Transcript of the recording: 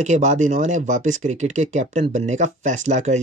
के बाद इन्होंने वापस क्रिकेट के कैप्टन बनने का फैसला कर।